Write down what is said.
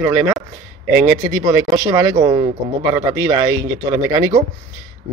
Problema en este tipo de coches, ¿vale? Con bombas rotativas e inyectores mecánicos.